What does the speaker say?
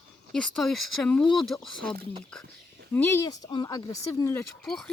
Jest to jeszcze młody osobnik. Nie jest on agresywny, lecz płochliwy.